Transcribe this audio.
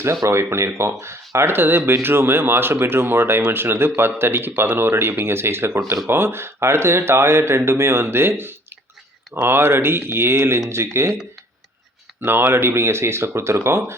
Provide பண்ணியிருக்கோம். அடுத்தது bedroom, master பெட்ரூமோட டைமென்ஷன் வந்து 10 அடிக்கு 11 அடி அப்படிங்கிற சைஸில் கொடுத்துருக்கோம். அடுத்தது டாய்லெட் ரெண்டுமே வந்து 6 அடி 7 இன்ச்சுக்கு 4 அடி அப்படிங்கிற சைஸில் கொடுத்துருக்கோம்.